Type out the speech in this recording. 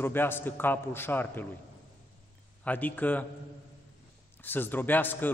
Zdrobească capul șarpelui, adică să zdrobească.